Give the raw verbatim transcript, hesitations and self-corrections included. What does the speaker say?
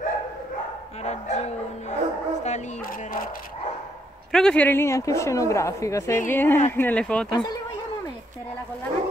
Ha ragione, sta libera. Però che Fiorellini è anche scenografica, se Sì, viene nelle foto. Ma se le vogliamo mettere la collana di